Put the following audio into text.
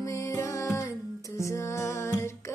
मेरा इंतजार।